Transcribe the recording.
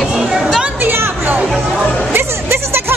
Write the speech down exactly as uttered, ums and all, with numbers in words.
Don Diablo. This is this is the.